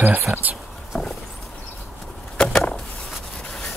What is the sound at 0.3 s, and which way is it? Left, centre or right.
Speech, right.